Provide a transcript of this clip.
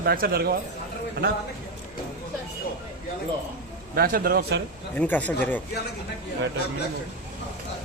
Back side జరగవా అన్న? Back side జరగ ఒకసారి. వెనక అసలు జరగవు. Right.